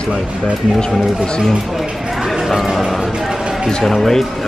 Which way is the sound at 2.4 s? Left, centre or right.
Centre.